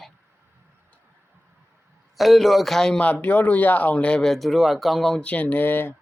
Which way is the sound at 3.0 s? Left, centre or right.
Left.